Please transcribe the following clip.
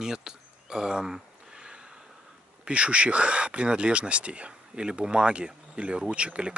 Нет пишущих принадлежностей, или бумаги, или ручек, или